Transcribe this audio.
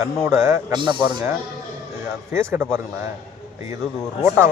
கண்ணை பாருங்கள், ஃபேஸ் கட்டை பாருங்களேன். ஏதோ ஒரு ரோட்டா.